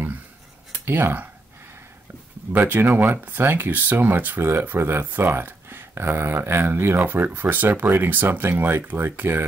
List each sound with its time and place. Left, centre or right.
0.8 s speech: right
2.5 s speech: right